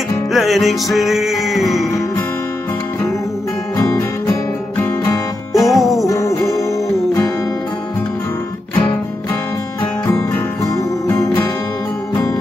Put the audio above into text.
Atlantic City. Ooh, ooh.